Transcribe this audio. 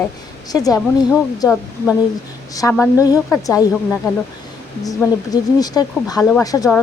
সে যেমনই হোক, মানে সামান্যই হোক আর যাই হোক না কেন, মানে যে জিনিসটায় খুব ভালোবাসা।